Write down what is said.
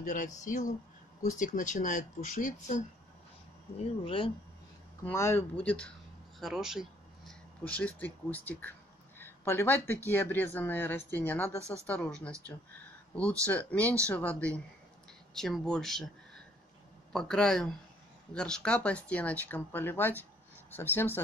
Набирать силу, кустик начинает пушиться, и уже к маю будет хороший пушистый кустик. Поливать такие обрезанные растения надо с осторожностью. Лучше меньше воды, чем больше. По краю горшка, по стеночкам поливать совсем-совсем.